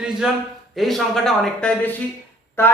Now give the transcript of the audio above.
জন। এই সংখ্যাটা অনেকটাই বেশি। তাই।